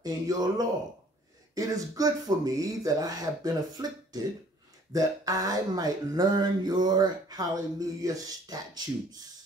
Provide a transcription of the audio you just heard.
In your law. It is good for me that I have been afflicted, that I might learn your, hallelujah, statutes.